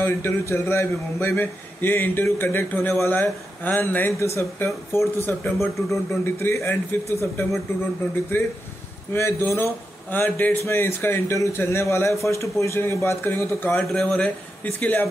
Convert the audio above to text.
और इंटरव्यू चल रहा है अभी मुंबई में। ये इंटरव्यू कंडक्ट होने वाला है 4 September 2023 and 5 September 2023 में, दोनों डेट्स में इसका इंटरव्यू चलने वाला है। फर्स्ट पोजीशन की बात करेंगे तो कार ड्राइवर है। इसके लिए।